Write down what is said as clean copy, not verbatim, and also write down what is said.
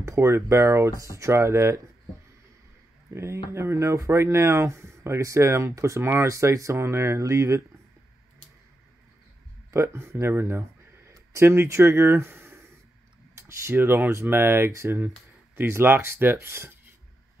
Ported barrel just to try that. Yeah, you never know. For right now, like I said, I'm gonna put some iron sights on there and leave it. But you never know. Timney trigger, Shield Arms mags, and these lock steps.